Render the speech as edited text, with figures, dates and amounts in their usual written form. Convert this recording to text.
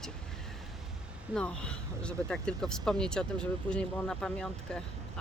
No, żeby tak tylko wspomnieć o tym, żeby później było na pamiątkę.